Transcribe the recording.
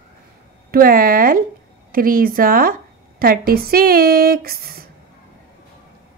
12 threes are 36.